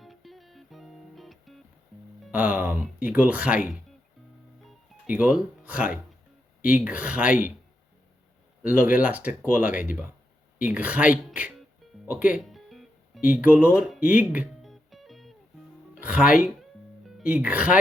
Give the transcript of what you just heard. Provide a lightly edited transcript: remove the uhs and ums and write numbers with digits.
Eagle খাই, eagle খাই, ইগ খাই, লগে লাস্টে ক লাগাই দিবা, ইগ খাইক। ওকে, ইগলর ইগ খাই, ইগ খাই।